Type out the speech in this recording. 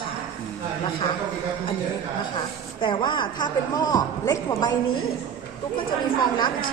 นะคะ อันนี้นะคะ แต่ว่าถ้าเป็นหม้อเล็กกว่าใบนี้ ตุ๊กก็จะมีฟองน้ำอีก